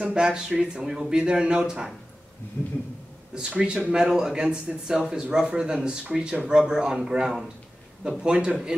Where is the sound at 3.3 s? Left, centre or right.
Centre.